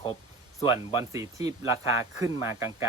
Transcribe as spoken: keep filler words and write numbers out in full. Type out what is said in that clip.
ครบ ส่วนบอนสีที่ราคาขึ้นมากล